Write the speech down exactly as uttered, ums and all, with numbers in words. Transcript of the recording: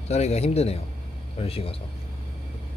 자르기가 힘드네요. 덜 식어서.